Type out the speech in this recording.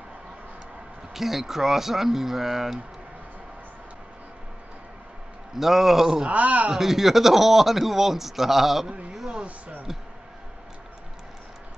You can't cross on me, man. No. Ah. You're the one who won't stop. No, you won't stop.